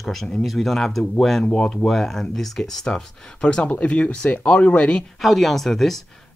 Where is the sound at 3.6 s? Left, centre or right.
Left.